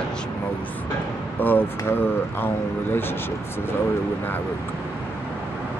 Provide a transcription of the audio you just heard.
Most of her own relationships, so it would not work.